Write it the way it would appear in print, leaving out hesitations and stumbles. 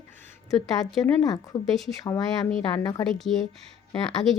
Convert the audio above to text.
তো তার জন্য না খুব বেশি সময় আমি রান্নাঘরে গিয়ে আগে।